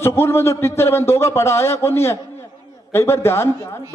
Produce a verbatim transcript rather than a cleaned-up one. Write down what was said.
School में जो teacher है दो का पढ़ा आया कौन नहीं है, कई बार ध्यान।